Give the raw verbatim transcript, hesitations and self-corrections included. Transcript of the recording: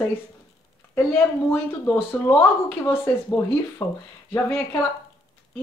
Ele é muito doce. Logo que vocês borrifam, já vem aquela